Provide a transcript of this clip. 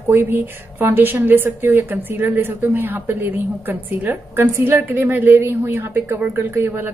कोई भी फाउंडेशन ले सकते हो या कंसीलर ले सकते हो। मैं यहाँ पे ले रही हूँ कंसीलर। कंसीलर के लिए मैं ले रही हूँ यहाँ पे कवर गर्ल का ये वाला।